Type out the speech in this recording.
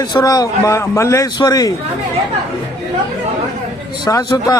మల్లేశ్వరి శాశ్వత.